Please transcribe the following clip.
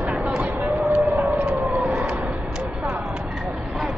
打到电。